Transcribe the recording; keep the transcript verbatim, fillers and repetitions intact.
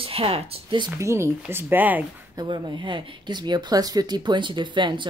Hat, this beanie, this bag I wear on my head gives me a plus fifty points to defense.